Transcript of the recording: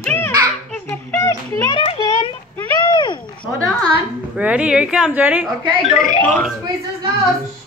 Is the first letter in vase. Hold on. Ready? Here he comes. Ready? Okay, go squeeze his nose.